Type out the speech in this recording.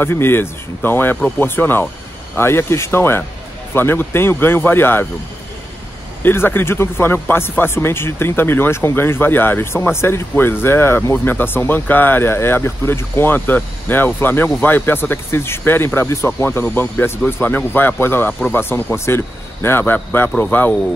Meses, então é proporcional. Aí a questão é, o Flamengo tem o ganho variável. Eles acreditam que o Flamengo passe facilmente de 30 milhões com ganhos variáveis. São uma série de coisas, é movimentação bancária, é abertura de conta, né? O Flamengo vai, eu peço até que vocês esperem para abrir sua conta no Banco BS2, o Flamengo vai após a aprovação no Conselho, né? Vai aprovar o